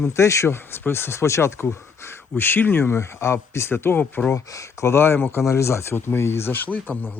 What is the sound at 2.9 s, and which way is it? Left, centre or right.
Speech, left.